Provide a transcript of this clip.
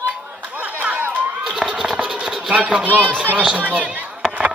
Kakav lav, strašan lav.